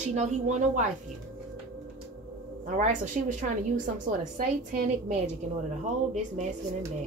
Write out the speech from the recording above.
She know he want to wife you. All right, so she was trying to use some sort of satanic magic in order to hold this masculine back.